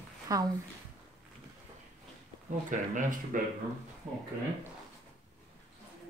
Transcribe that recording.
Không. Okay, master bedroom. Okay.